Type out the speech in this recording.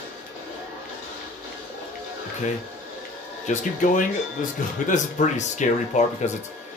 Okay. Just keep going. This is a pretty scary part because it's